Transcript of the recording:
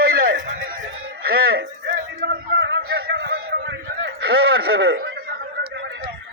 হ্যাঁ, কে মারছে বে?